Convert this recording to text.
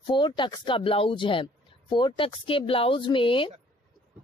4 Tux का blouse है। 4 Tux के ब्लाउज में।